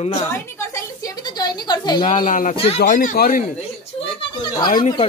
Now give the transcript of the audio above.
Join କରିସାରିଲେ, ସିଏ ବି ତ join କରିସାରିଲେ। ନା ନା ନା, ସେ ଜଏନ୍ କରିନି, ଜଏନ୍।